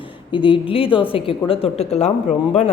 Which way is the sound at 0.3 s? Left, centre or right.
Centre.